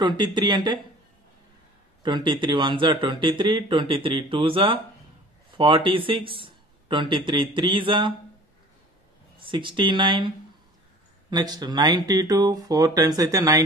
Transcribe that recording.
23 అంటే 23 1 జా 23, 23 2 జా 46, 23 3 జా 69. నెక్స్ట్ 92 4 టైమ్స్ అయితే 9.